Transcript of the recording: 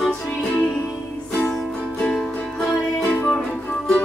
Trees, hunting for a cool.